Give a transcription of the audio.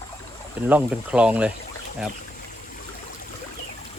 เป็นร่องเป็นคลองเลยนะครับ